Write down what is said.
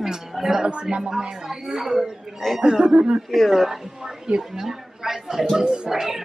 That si Mama Mary. I know. Cute. Cute, no?